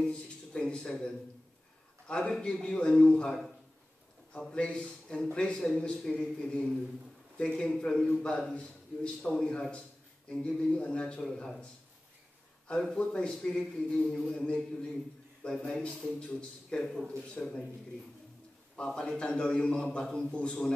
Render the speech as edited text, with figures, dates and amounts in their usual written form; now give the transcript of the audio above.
26 to 27. I will give you a new heart, a place and place a new spirit within you, taking from you bodies, your stony hearts, and giving you a natural hearts. I will put my spirit within you and make you live by my statutes, careful to observe my decree. Papalitan daw yung mga batong puso.